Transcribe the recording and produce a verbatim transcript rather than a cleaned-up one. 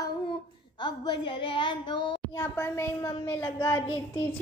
हूँ। अब बज रहे हैं नौ। यहाँ पर मेरी मम्मी लगा दी थी।